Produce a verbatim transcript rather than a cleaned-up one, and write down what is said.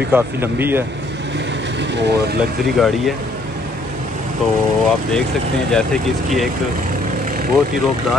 काफ़ी लंबी है और लग्जरी गाड़ी है। तो आप देख सकते हैं जैसे कि इसकी एक बहुत ही रोबदार।